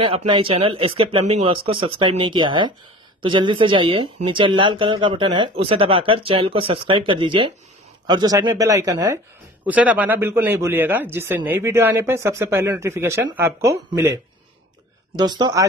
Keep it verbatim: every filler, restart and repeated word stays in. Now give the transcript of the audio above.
अपना ही channel S K plumbing works को subscribe नहीं किया है तो जल्दी से जाइए, नीचे लाल कलर का बटन है उसे दबाकर चैनल को सब्सक्राइब कर दीजिए और जो साइड में बेल आइकन है उसे दबाना बिल्कुल नहीं भूलिएगा, जिससे नई वीडियो आने पर सबसे पहले नोटिफिकेशन आपको मिले। दोस्तों आज।